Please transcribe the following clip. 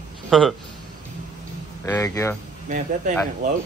Heck yeah. Man, if that thing went low.